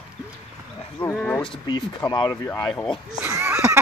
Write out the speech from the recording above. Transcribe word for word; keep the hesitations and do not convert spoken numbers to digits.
Have a roast beef come out of your eye hole.